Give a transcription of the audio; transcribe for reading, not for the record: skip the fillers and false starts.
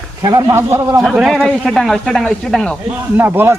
খেলার মাঝ বরাবর আমাদের ভাই, স্টেট ডাঙ্গাও, স্টেট ডাঙ্গাও, স্টেট ডাঙ্গাও। না বলা।